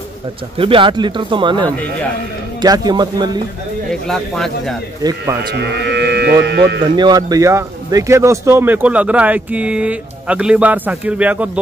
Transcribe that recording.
अच्छा, फिर भी 8 लीटर तो माने हम। क्या कीमत में ली? 1,05,000। 1.5 में। बहुत बहुत धन्यवाद भैया। देखिए दोस्तों, मेरे को लग रहा है कि अगली बार साकिर भैया को।